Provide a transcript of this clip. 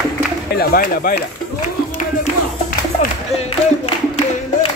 Baila, baila, baila.